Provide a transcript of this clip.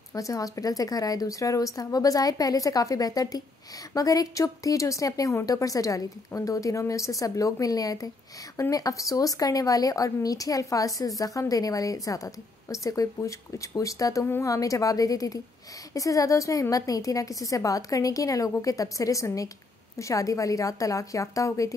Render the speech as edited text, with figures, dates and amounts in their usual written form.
उसे हॉस्पिटल से घर आए दूसरा रोज़ था। वो बज़ाहिर पहले से काफ़ी बेहतर थी, मगर एक चुप थी जो उसने अपने होंठों पर सजा ली थी। उन 2 दिनों में उससे सब लोग मिलने आए थे। उनमें अफसोस करने वाले और मीठे अल्फाज से ज़ख्म देने वाले ज़्यादा थे। उससे कोई कुछ पूछता तो हूँ हाँ में जवाब दे देती थी। इससे ज़्यादा उसमें हिम्मत नहीं थी, ना किसी से बात करने की, ना लोगों के तबसरे सुनने की। वो शादी वाली रात तलाक याफ्ता हो गई थी।